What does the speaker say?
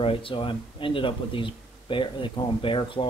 Right, so I ended up with these bear, they call them Bearclaw